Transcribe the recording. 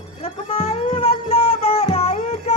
रखमाई वल्लभ राईच्या.